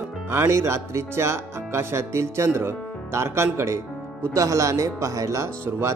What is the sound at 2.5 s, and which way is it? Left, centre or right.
Speech, right.